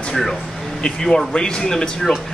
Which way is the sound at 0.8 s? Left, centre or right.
Centre.